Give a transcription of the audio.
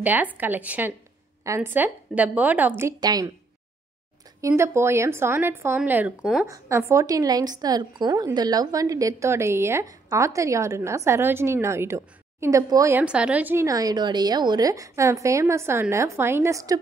Dash collection. Answer, The Bird of the Time. இந்த poem sonnet ஃபார்மில் இருக்கும். 14 lines தான் இருக்கும். இந்த லவ் அண்ட் டெத்தோடைய ஆத்தர் யாருன்னா சரோஜினி நாயுடு. இந்த போயம் சரோஜினி நாயுடோடைய ஒரு ஃபேமஸான ஃபைனஸ்ட்.